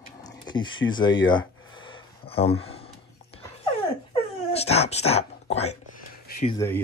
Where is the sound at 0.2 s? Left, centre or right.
Centre.